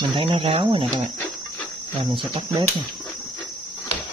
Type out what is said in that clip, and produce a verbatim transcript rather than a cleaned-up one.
Mình thấy nó ráo rồi nè các bạn. Rồi mình sẽ tắt bếp nha.